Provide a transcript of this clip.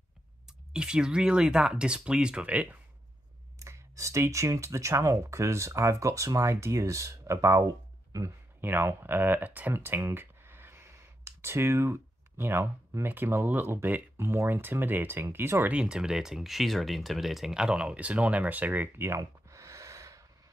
If you're really that displeased with it, stay tuned to the channel, because I've got some ideas about, you know, attempting to, you know, make him a little bit more intimidating. He's already intimidating. She's already intimidating. I don't know. It's an own emissary, you know.